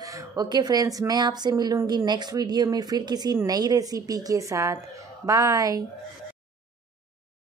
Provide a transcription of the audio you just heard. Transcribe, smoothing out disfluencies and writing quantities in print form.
Okay friends, मैं आपसे मिलूंगी नेक्स्ट वीडियो में फिर किसी नई रेसिपी के साथ। बाय।